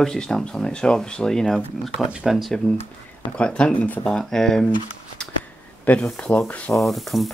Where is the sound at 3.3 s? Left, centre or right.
Left.